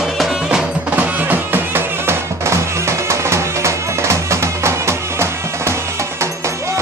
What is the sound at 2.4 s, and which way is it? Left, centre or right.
Music, right.